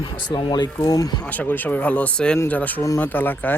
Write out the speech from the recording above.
আসসালামু আলাইকুম। আশা করি সবাই ভালো আছেন। যারা সুন্নত এলাকায়।